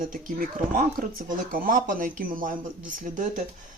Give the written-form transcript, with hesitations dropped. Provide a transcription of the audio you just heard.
Такі мікро-макро, це велика мапа, на якій ми маємо дослідити.